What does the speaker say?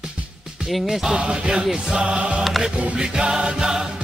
En este su proyecto. Republicana.